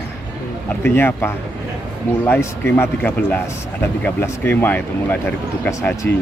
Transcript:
Artinya apa? Mulai skema 13, ada 13 skema itu mulai dari petugas haji.